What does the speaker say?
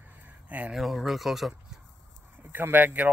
And it'll really close up. Come back and get all.